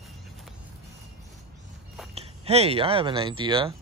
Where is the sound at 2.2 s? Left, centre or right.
Centre.